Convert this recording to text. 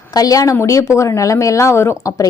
கல்யாணம் முடிய போகிற நிலைமையெல்லாம் வரும். அப்புறம்.